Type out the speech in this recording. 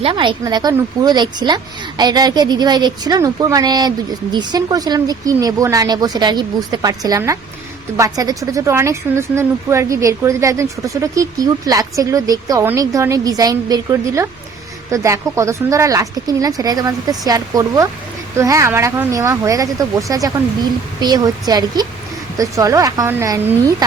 আর এখানে দেখো নুপুরও দেখছিলাম, আর এটা আর কি দিদিভাই দেখছিল নুপুর, মানে ডিসিশন করেছিলাম যে কি নেবো না নেবো সেটা আর কি বুঝতে পারছিলাম না। তো বাচ্চাদের ছোট ছোট অনেক সুন্দর সুন্দর নুপুর আর কি বের করে দিল, একদম ছোট ছোট কি কিউট লাগছে এগুলো দেখতে, অনেক ধরনের ডিজাইন বের করে দিল। তো দেখো কত সুন্দর। আর লাস্টে কি নিলাম সেটাই তোমার সাথে শেয়ার করব। তো হ্যাঁ, আমার এখনো নেওয়া হয়ে গেছে, তো বসে আছে এখন বিল পে হচ্ছে আর কি। তো চলো এখন নিই।